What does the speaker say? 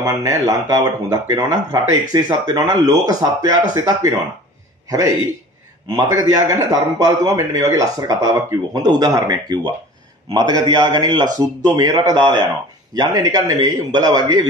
කමක් නෑ, ලංකාවට හොඳක් වෙනවා නම්, රට එක්සේසත් වෙනවා නම්, ලෝක සත්වයාට සෙතක් වෙනවා නම්. හැබැයි මතක තියාගන්න ධර්මපාලතුමා මෙන්න මේ වගේ ලස්සන කතාවක් කිව්වා. හොඳ උදාහරණයක් කිව්වා. මතක තියාගනින්න සුද්දෝ මේ රට දාලා යනවා. යන්නේ නිකන් නෙමෙයි, උඹලා වගේ.